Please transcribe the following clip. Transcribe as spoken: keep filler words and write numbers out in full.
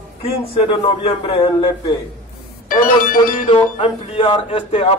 quince de noviembre en Lepe. Hemos podido ampliar este.